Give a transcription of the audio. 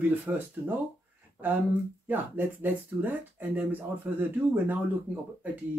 Be the first to know. Yeah, let's do that. And then without further ado, we're now looking up at the